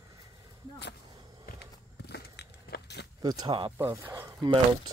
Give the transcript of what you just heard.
The top of Mount